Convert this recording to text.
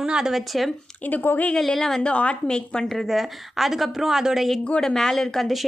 அதை வச்சு இந்த குகைகள் எல்லாம் வந்து ஆர்ட் மேக் பண்ணுறது, அதுக்கப்புறம் அதோட எக்கோட மேலே இருக்க அந்த.